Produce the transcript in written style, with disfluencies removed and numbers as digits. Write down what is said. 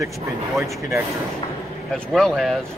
6-pin Deutsch connectors, as well as